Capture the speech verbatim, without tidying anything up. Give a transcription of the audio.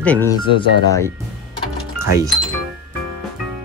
で、水皿回収。